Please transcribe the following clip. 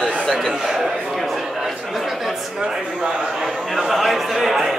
Second. Look at that smoke.